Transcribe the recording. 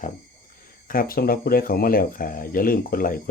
ครับ สำหรับผู้ใดเข้ามาแล้วก็อย่าลืมกดไลค์กด